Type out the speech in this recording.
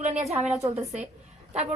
নিয়ে ঝামেলা চলতেছে। তারপর।